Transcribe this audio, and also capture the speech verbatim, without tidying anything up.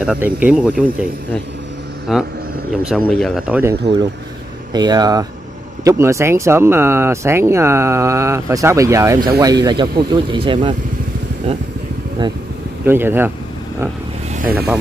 Người ta tìm kiếm của cô chú anh chị đây. Đó, dòng sông bây giờ là tối đen thui luôn. Thì uh, chút nữa sáng sớm uh, sáng uh, khoảng sáu bây giờ em sẽ quay lại cho cô chú anh chị xem ha. Đó. Đây, chú anh chị thấy không? Đó. Đây là bông.